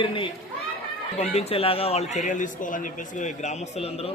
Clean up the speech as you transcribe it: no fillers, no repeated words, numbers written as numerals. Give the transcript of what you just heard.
పంపించేలాగా వాళ్ళు చర్యలు తీసుకోవాలని చెప్పేసి గ్రామస్తులందరూ.